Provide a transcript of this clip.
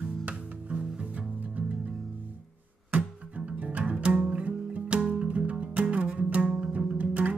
(no speech)